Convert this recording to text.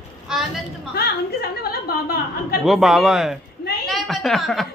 आनंद। हाँ, उनके सामने वाला बाबा अंकल। वो बाबा है। नहीं।